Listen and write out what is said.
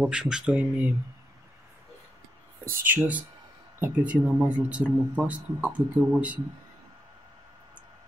В общем, что имеем? Сейчас опять я намазал термопасту к ПТ-8.